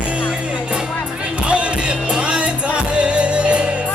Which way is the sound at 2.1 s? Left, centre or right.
Right.